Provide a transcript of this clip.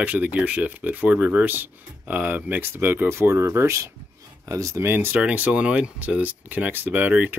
Actually the gear shift, but forward reverse makes the boat go forward or reverse. This is the main starting solenoid, so this connects the battery,